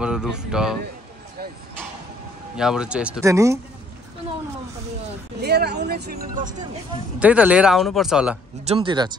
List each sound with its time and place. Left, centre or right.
0.0 s speech: centre
2.5 s speech: centre
5.4 s speech: right
7.2 s speech: centre
8.6 s speech: centre